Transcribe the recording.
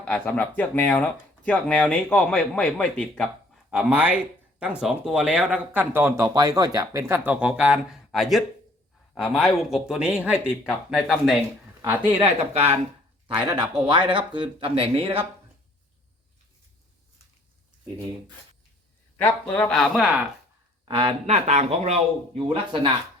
สำหรับเชือกแนวเนาะเชือกแนวนี้ก็ไม่ติดกับไม้ทั้งสองตัวแล้วนะครับขั้นตอนต่อไปก็จะเป็นขั้นตอนของการยึด ไม้วงกบตัวนี้ให้ติดกับในตำแหน่งที่ได้ทำการถ่ายระดับเอาไว้นะครับ คือตำแหน่งนี้นะครับ ทีนี้ ครับเมื่อ หน้าต่างของเราอยู่ลักษณะ